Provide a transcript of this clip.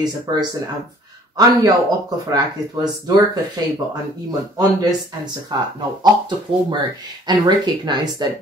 Deze person heeft aan jou opgevraagd. Het was doorgegeven aan iemand anders en ze gaat nou achterkomen en recognize dat.